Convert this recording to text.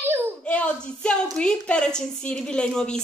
E oggi siamo qui per recensirvi le nuovissime.